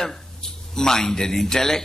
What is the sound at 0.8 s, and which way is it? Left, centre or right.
Mantra, centre.